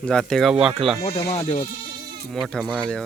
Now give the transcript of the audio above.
जाते का वाकला. मोठ्या महादेवाचं. मोठा महादेव.